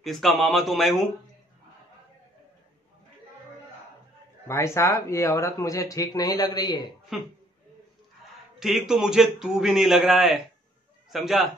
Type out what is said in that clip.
इसका मामा तो मैं हूं। भाई साहब, ये औरत मुझे ठीक नहीं लग रही है। ठीक तो मुझे तू भी नहीं लग रहा है, समझा?